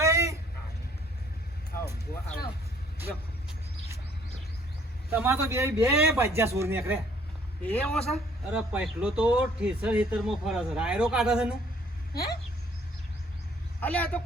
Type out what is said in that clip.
આવો, બુઆ, આવો. લ્યો. તમારે તો બે બે ભાજ્યા સોર નીકળે. એવો છે? અરે, પૈટલો તો ઠેસર હેતરમાં ફરે છે, રાયરો કાઢે છે ને. હે? અલ્યા, આ તો.